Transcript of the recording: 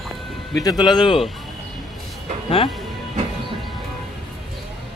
বিলটা তোলা যাবো? হ্যাঁ।